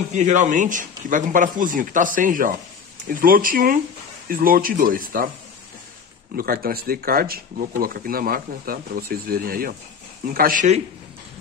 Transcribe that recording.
Geralmente, que vai com um parafusinho, que tá sem já, ó. Slot 1, slot 2, tá? Meu cartão SD card, vou colocar aqui na máquina, tá? Pra vocês verem aí, ó. Encaixei.